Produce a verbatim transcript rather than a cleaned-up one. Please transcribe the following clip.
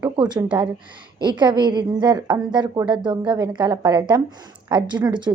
కూర్చుంటారు. ఇక వీరిందరు అందరు కూడా దొంగ వెనకాల పడటం అర్జునుడు.